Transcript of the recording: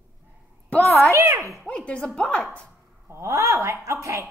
But scary. Wait, there's a but. Oh, okay.